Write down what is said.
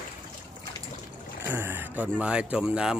ต้นไม้จมน้ำ